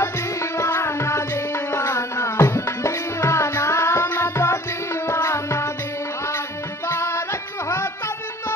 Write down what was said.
दीवाना दीवाना दीवाना, मैं तो दीवाना दीवाना। मुबारक हो सबको।